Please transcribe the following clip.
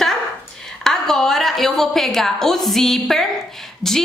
Agora eu vou pegar o zíper de